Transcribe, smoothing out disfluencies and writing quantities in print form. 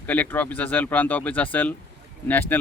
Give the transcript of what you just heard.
Collector office असेल, प्रांत office असेल, नॅशनल.